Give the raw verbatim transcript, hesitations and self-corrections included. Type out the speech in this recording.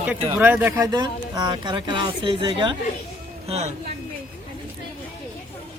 একটু ঘুরায় দেখাই দেন আহ, কারা কারা আছে এই জায়গা। হ্যাঁ।